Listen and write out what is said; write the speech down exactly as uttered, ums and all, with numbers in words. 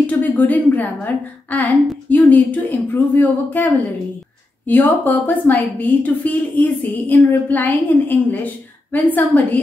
To be good in grammar and you need to improve your vocabulary. Your purpose might be to feel easy in replying in English when somebody